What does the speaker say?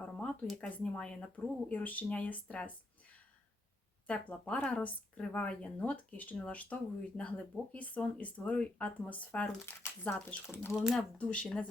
Аромату, яка знімає напругу і розчиняє стрес. Тепла пара розкриває нотки, що налаштовують на глибокий сон і створюють атмосферу затишку. Головне в душі не